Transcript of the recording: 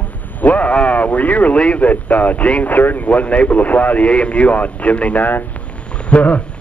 Well, were you relieved that Gene Cernan wasn't able to fly the AMU on Gemini 9?